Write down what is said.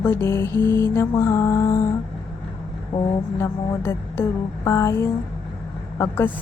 देहि नमः. ॐ नमो दत्तरूपाय.